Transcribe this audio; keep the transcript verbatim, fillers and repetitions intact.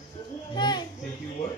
Hey. Take you what?